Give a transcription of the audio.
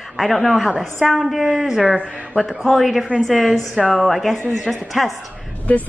I don't know how the sound is or what the quality difference is, so I guess this is just a test. This